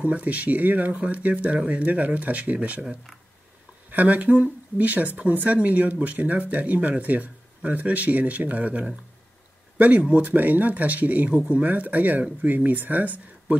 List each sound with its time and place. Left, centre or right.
0.0 s speech: right
3.9 s speech: right
11.6 s speech: right